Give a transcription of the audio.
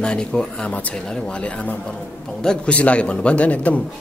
नानीको आमा छैन अरे, उहाँले आमा बनाउनु पाउँदा खुसी लाग्यो भन्नुभयो नि त होइन, एकदम।